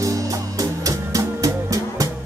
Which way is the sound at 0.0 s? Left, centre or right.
Right.